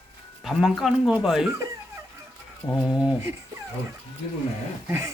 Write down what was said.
밥만 까는 거 봐요. 어. 지지로네.